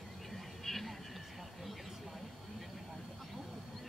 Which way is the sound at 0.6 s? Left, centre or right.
Centre.